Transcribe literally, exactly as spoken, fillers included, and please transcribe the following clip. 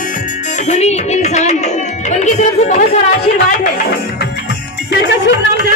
गुनी इंसान, उनकी तरफ से बहुत सारा आशीर्वाद है। सर का शुभ नाम।